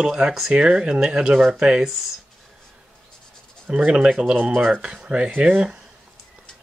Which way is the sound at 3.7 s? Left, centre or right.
Right.